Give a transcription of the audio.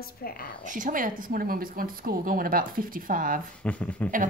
Per hour. She told me that this morning when we was going to school, going about 55. And I